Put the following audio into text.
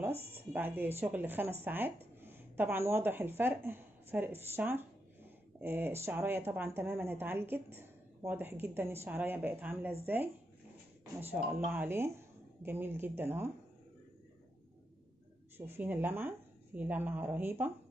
خلاص بعد شغل 5 ساعات طبعا واضح الفرق، فرق في الشعر. الشعرايه طبعا تماما اتعالجت، واضح جدا الشعرايه بقت عامله إزاي، ما شاء الله عليه، جميل جدا اهو. شوفين اللمعة، في لمعة رهيبة.